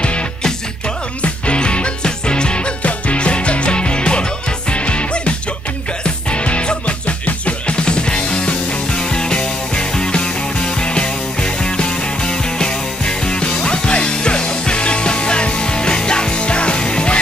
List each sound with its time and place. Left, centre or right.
0.0 s music: left